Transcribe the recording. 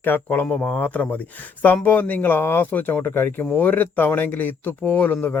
ആ കുളമ്പ് മാത്രം മതി. സംഭവം നിങ്ങൾ ആസ്വദിച്ച് അങ്ങോട്ട് കഴിക്കും. ഒരു തവണയെങ്കിലും ഇതുപോലൊന്ന്.